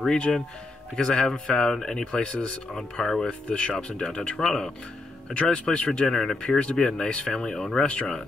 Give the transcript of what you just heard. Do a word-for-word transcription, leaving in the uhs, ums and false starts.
region because I haven't found any places on par with the shops in downtown Toronto. I tried this place for dinner and it appears to be a nice family-owned restaurant.